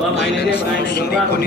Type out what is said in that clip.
Mainan solusi.